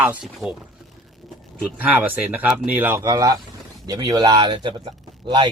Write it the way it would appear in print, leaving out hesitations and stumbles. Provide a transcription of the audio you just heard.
96.5%นะครับ นี่เราก็ละ เดี๋ยวมีเวลาเราจะ ไล่